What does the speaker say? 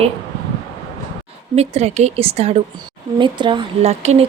మిత్రకి ఇస్తాడు. మిత్ర లక్కీని.